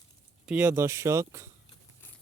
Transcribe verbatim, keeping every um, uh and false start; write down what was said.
প্রিয় দর্শক।